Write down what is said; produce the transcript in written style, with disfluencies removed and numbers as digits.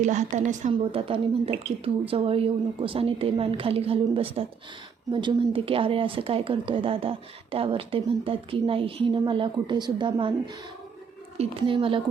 तिला हातानेच थांबवतात आणि म्हणतात की तू जवळ येऊ नकोस आणि ते मान खाली घालून बसतात. मंजू म्हणते की अरे असं काय करतोय दादा? त्यावर ते म्हणतात की नाही, हिनं मला कुठेसुद्धा मान इथने मला.